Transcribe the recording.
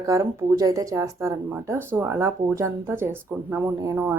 ప్రకారం పూజ అయితే చేస్తారనమాట. సో అలా పూజ అంతా చేసుకుంటున్నాము నేను.